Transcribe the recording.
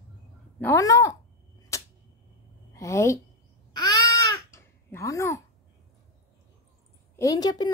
No no, hey no no, ఏం చెప్పింది?